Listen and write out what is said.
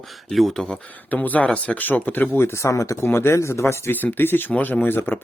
лютого. Тому зараз, якщо потребуєте саме таку модель, за 28 тисяч можемо і запропонувати.